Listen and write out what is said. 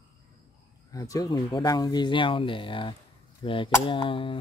Trước mình có đăng video để về cái.